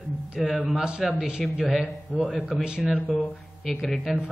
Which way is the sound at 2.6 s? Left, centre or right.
Centre.